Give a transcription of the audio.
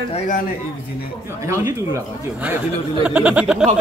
တိုက်ဂါနဲ့ ABC နဲ့ အယောင်ကြီးတူတူလားကွာကြည့်ငါ ဒီလိုဒီလိုဒီလို ဒီတခု။